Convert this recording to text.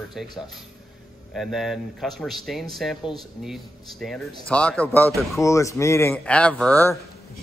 It takes us. And then customer stain samples need standards. Talk about the coolest meeting ever.